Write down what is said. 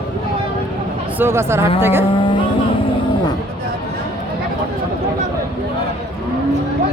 চৌগাছার হাট থেকে।